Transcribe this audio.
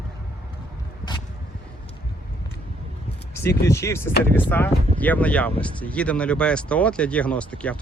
Всі ключі, всі сервіса є в наявності. Їдемо на любе СТО для діагностики.